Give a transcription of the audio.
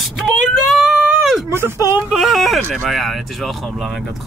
We moeten pompen! Nee, maar ja, het is wel gewoon belangrijk dat